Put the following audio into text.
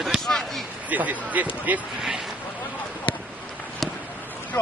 Здесь, здесь, здесь, здесь.